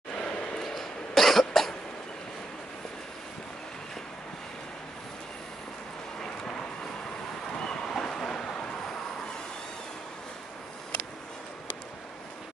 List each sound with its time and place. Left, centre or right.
0.2 s a sound: left
0.6 s cough: centre
7.5 s vehicle: left